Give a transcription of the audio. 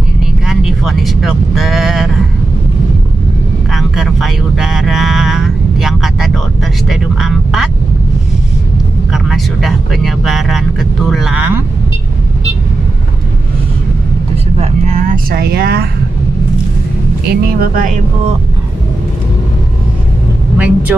Ini kan divonis dokter kanker payudara yang kata dokter stadium 4 karena sudah penyebaran ke tulang. Itu sebabnya saya ini Bapak Ibu mencoba.